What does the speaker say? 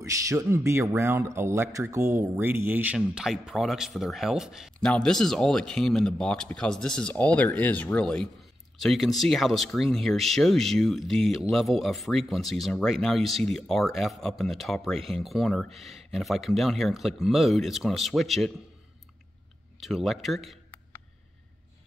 Shouldn't be around electrical radiation type products for their health. Now, this is all that came in the box because this is all there is really. So you can see how the screen here shows you the level of frequencies. And right now you see the RF up in the top right hand corner. And if I come down here and click mode, it's going to switch it to electric.